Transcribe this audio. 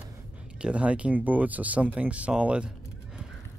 Get hiking boots or something solid.